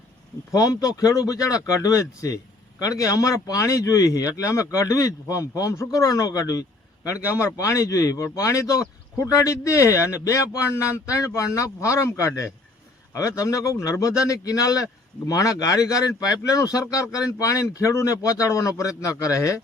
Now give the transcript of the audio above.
Form તો ખેડૂત બિચારા કઢવે જ છે, કારણ કે અમારે પાણી જોઈએ છે એટલે અમે કઢવી જ ફોર્મ. ફોર્મ શું કરવા ન કઢવી? કારણ કે અમારે પાણી જોઈએ, પણ પાણી તો ખૂટાડી જ દે અને 2 પાણના 3 પાણના ફોર્મ કાઢે. હવે તમને કહું, નર્મદાની કિનાલે માણા ગારી ગારીને પાઇપલાઇનો સરકાર કરીને પાણીને ખેડૂને પહોંચાડવાનો પ્રયત્ન કરે છે.